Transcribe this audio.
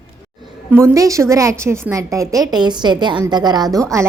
ముందే sugar add చేసినట్టయితే taste అయితే అంతగా రాదు.